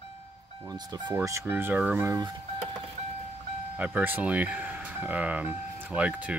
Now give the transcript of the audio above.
Once the four screws are removed, I personally like to